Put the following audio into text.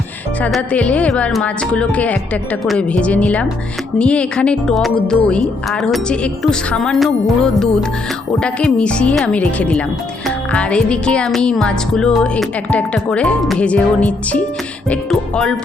সাদা তেলে এবার মাছগুলোকে একটা একটা করে ভেজে নিলাম। নিয়ে এখানে টক দই আর হচ্ছে একটু সামান্য গুঁড়ো দুধ, ওটাকে মিশিয়ে আমি রেখে দিলাম। আর এদিকে আমি মাছগুলো একটা একটা করে ভেজেও নিচ্ছি। একটু অল্প।